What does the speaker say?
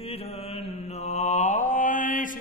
Night.